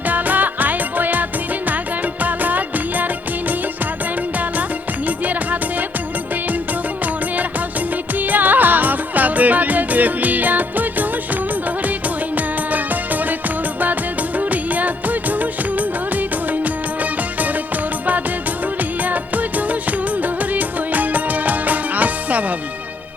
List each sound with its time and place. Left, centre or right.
0.1 s music: right
5.0 s music: right
8.2 s music: right
12.7 s music: right
14.3 s music of bollywood: right
19.0 s music: right